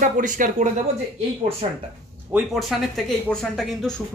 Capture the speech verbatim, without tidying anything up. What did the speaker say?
পরিষ্কার করে দেবো যে এই পোর্শনটা ওই পোর্শনের থেকে এই পোর্শনটা কিন্তু শুকনো।